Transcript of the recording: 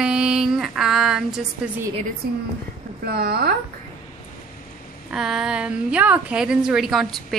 I'm just busy editing the vlog. Yeah, Caden's already gone to bed.